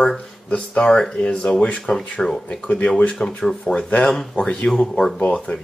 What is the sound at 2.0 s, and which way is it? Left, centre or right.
Speech, centre.